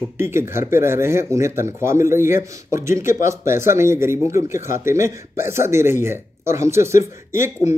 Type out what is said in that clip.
छुट्टी के घर पे रह रहे हैं उन्हें तनख्वाह मिल रही है और जिनके पास पैसा नहीं है गरीबों के, उनके खाते में पैसा दे रही है। और हमसे सिर्फ एक।